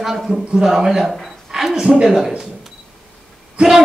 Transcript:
나는 그 사람을 내가 안 손대려고 그랬어요. 그 다음에.